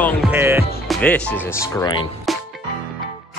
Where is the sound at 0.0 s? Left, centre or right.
Centre.